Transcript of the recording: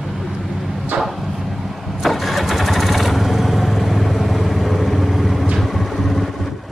(no speech)